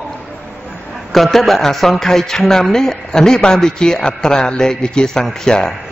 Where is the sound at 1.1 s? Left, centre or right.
Centre.